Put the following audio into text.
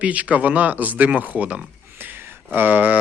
Пічка, вона з димоходом.